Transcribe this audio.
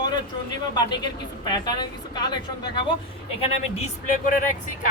চন্দ্রিমা বাটিকের কিছু প্যাটার্নের কিছু কালেকশন দেখাবো। এখানে আমি ডিসপ্লে করে রাখছি।